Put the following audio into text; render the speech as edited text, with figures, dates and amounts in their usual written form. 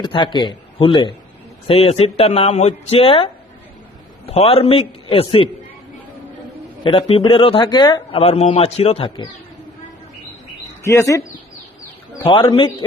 থাকে ফুলে, সেই অ্যাসিডটার নাম হচ্ছে ফর্মিক অ্যাসিড। এটা পিঁপড়েরও থাকে, আবার মৌমাছিরও থাকে। কি অ্যাসিড? ফর্মিক।